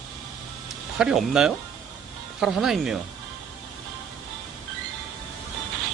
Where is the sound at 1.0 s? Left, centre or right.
Centre.